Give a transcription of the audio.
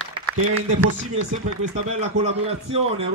Che rende possibile sempre questa bella collaborazione.